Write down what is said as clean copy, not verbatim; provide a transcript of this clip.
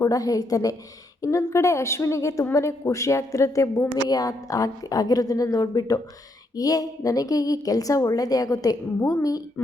ಕೂಡ ಹೇಳ್ತಾನೆ. ಇನ್ನೊಂದು ಕಡೆ ಅಶ್ವಿನಿಗೆ ತುಂಬಾ ಖುಷಿ ಆಗ್ತಿರುತ್ತೆ ಭೂಮಿಗೆ ಆಗಿರೋದನ್ನು ನೋಡಿಬಿಟ್ಟು. ನನಗೆ ಈ ಕೆಲಸ ಒಳ್ಳೆಯದೇ ಆಗುತ್ತೆ, ಭೂಮಿ.